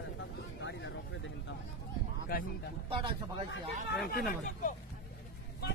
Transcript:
गाड़ी ला रोकवे देहन ता। कहीं कुत्ता टाइप से भगाई से यार। 3 नंबर।